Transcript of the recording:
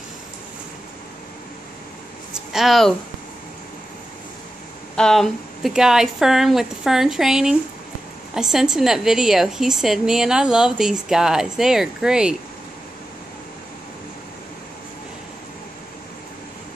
Oh, the guy Fern with the Fern training, I sent him that video. He said, man, I love these guys. They are great.